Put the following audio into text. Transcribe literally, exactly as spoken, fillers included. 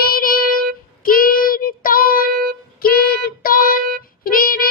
রে কীর্তন কীর্তন রে।